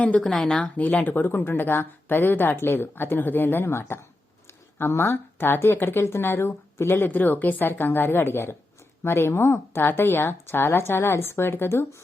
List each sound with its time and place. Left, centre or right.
0.2 s speech: centre
0.5 s speech: left
7.1 s speech: left